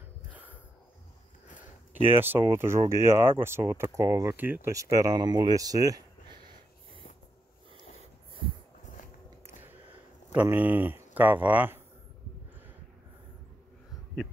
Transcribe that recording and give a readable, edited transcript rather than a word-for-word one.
Que essa outra eu joguei água, essa outra cova aqui, tá esperando amolecer para mim cavar e